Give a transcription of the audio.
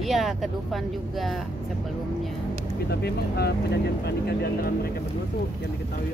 Iya, ke Dufan juga sebelumnya. Tapi emang perjanjian pranikah di antara mereka berdua tuh yang diketahui